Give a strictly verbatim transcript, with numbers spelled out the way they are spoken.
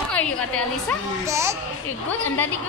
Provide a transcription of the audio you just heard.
How are you, Ate Alisa? Good. You're good. And Daddy good?